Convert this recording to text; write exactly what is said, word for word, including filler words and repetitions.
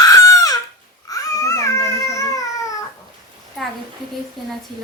এটা জামদানি শাড়ি, এটা আগের থেকেই কেনা ছিল।